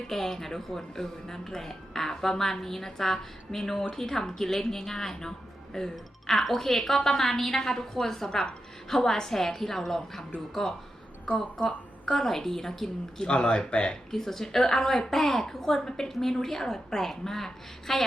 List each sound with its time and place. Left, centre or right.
0.1 s speech: centre
11.6 s a woman's voice: left
12.2 s speech: centre
13.2 s speech: left
14.1 s speech: centre